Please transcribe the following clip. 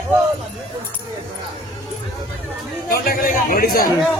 ನೋಡಿ ಸರ್.